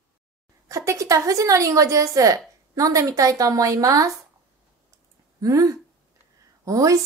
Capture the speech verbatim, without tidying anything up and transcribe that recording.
買ってきた富士のりんごジュース、飲んでみたいと思います。うん、美味しい。